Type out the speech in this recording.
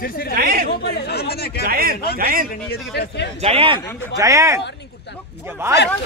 Jayan Jayan Jayan Jayan Jayan, இங்க வா.